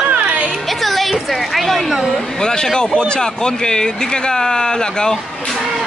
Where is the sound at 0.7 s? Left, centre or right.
Centre.